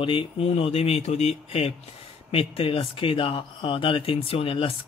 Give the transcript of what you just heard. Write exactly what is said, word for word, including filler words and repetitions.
Uno dei metodi è mettere la scheda, uh, dare tensione alla scheda.